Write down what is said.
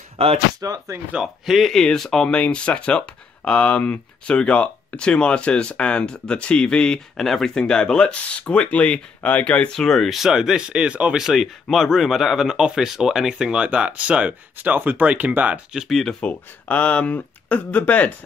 To start things off, here is our main setup. So we've got two monitors and the TV and everything there. But let's quickly go through. So this is obviously my room. I don't have an office or anything like that. So start off with Breaking Bad, just beautiful. The bed.